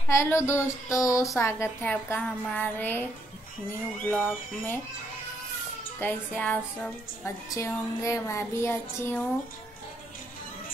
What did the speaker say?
Hello दोस्तों, स्वागत है आपका हमारे न्यू ब्लॉग में। कैसे आप सब अच्छे होंगे? मैं भी अच्छी हूँ।